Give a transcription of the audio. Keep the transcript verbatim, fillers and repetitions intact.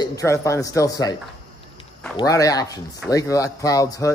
And try to find a stealth site. We're out of options. Lake of the Clouds Hut.